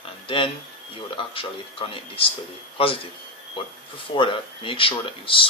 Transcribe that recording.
And then you would actually connect this to the positive. But before that, make sure that you